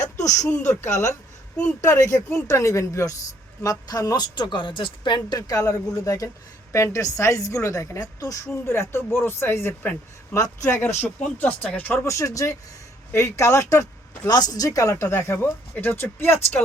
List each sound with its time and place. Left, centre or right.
0.2 s speech: left
5.4 s speech: left
10.3 s speech: left
10.8 s speech: left
12.0 s speech: left
14.3 s speech: left